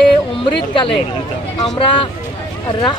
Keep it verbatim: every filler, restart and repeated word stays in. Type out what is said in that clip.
অমৃতকালে আমরা।